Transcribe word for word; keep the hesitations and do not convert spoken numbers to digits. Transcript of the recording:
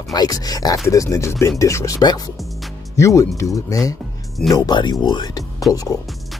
Mics after this ninja's been disrespectful. You wouldn't do it, man. Nobody would. Close quote.